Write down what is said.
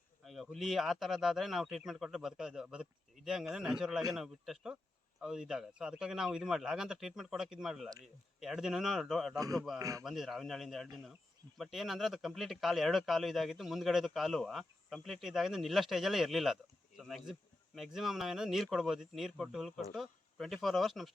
ಈಗ ಹುಲಿ ಆ ಥರದ್ದಾದರೆ ನಾವು ಟ್ರೀಟ್ಮೆಂಟ್ ಕೊಟ್ಟರೆ ಬದುಕ್ತೀವಿ. ಇದೇ ಹಂಗಂದ್ರೆ ನ್ಯಾಚುರಲ್ ಆಗಿ ನಾವು ಬಿಟ್ಟಷ್ಟು ಅವು ಇದಾಗ. ಸೊ ಅದಕ್ಕಾಗಿ ನಾವು ಇದು ಮಾಡಲಿಲ್ಲ. ಹಾಗಂತ ಟ್ರೀಟ್ಮೆಂಟ್ ಕೊಡೋಕೆ ಇದು ಮಾಡಲಿಲ್ಲ. ಅಲ್ಲಿ 2 ದಿನನೂ ಡಾಕ್ಟ್ರು ಬಂದಿದ್ರು ಆವಿನಹಳ್ಳಿಯಿಂದ 2 ದಿನ. ಬಟ್ ಏನಂದ್ರೆ ಅದು ಕಂಪ್ಲೀಟ್ ಕಾಲು, ಎರಡು ಕಾಲು ಇದಾಗಿತ್ತು. ಮುಂದ್ಗಡೆದು ಕಾಲು ಕಂಪ್ಲೀಟ್ ಇದಾಗಿದ್ದು ನಿಲ್ಲ ಸ್ಟೇಜಲ್ಲೇ ಇರಲಿಲ್ಲ ಅದು. ಸೊ ಮ್ಯಾಕ್ಸಿಮಮ್ ನಾವೇನೋ ನೀರು ಕೊಡ್ಬೋದಿತ್ತು. ನೀರು ಕೊಟ್ಟು, ಹುಲ್ಲು ಕೊಟ್ಟು 24 ಅವರ್ಸ್ ನಮ್ಮ.